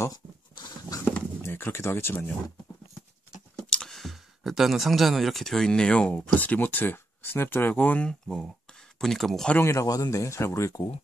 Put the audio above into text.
네, 그렇기도 하겠지만요. 일단은 상자는 이렇게 되어 있네요. 플스 리모트, 스냅드래곤, 뭐 보니까 뭐 활용이라고 하던데 잘 모르겠고.